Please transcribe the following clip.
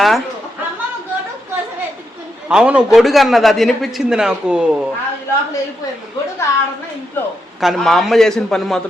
అవును, గొడుగు అన్నది, అది వినిపించింది నాకు. కానీ మా అమ్మ చేసిన పని మాత్రం.